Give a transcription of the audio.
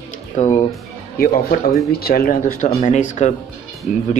तो ये ऑफ़र अभी भी चल रहा है दोस्तों। अब मैंने इसका वीडियो।